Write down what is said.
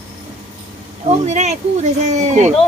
Ôm thế này, khu thế thế. Khu.